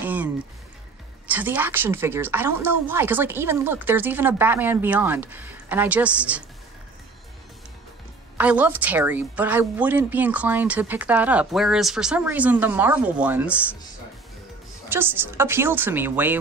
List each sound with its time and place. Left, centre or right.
0.0 s music: centre
1.2 s a woman's voice: centre
8.4 s a woman's voice: centre
14.9 s a woman's voice: centre